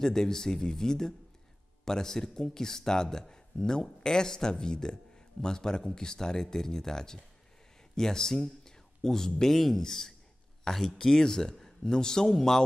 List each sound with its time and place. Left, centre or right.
0.0 s a man's voice: centre
10.6 s a sound: centre
11.0 s a man's voice: centre